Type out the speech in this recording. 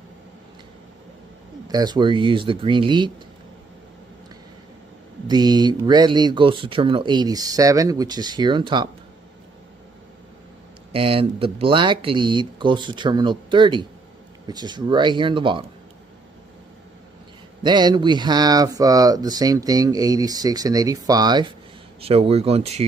That's where you use the green lead. The red lead goes to terminal 87, which is here on top. And the black lead goes to terminal 30, which is right here in the bottom. Then we have the same thing, 86 and 85. So we're going to